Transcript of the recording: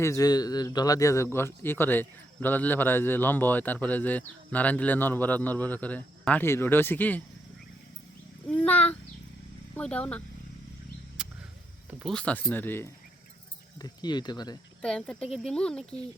এই যে ডলা দিয়ে যে ই করে, ডলা দিলে পারে যে লম্বা হয়, তারপরে যে নারায়ণ দিলে নড়বড় নড়বড় করে। মাটির ওটা হয়েছে কি? না, ওইটাও না। তো বুঝতেছি না রে, এটা কি হইতে পারে? তো অ্যান্সারটা কি দিমু নাকি?